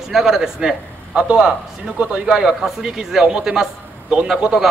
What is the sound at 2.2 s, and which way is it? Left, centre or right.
A man's voice, centre.